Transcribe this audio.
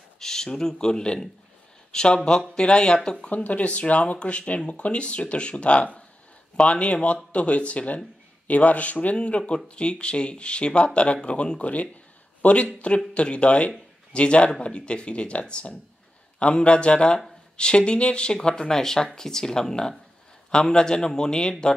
শুরু করলেন। সব ভক্তেরাই এতক্ষণ ধরে শ্রীরামকৃষ্ণের মুখনিসৃত সুধা পানে মত্ত হয়েছিলেন। এবার সুরেন্দ্র কর্তৃক সেই সেবা তারা গ্রহণ করে পরিতৃপ্ত হৃদয়ে যে যার বাড়িতে ফিরে যাচ্ছেন। আমরা যারা সেদিনের সে ঘটনায় সাক্ষী ছিলাম না, আমরা যেন মনের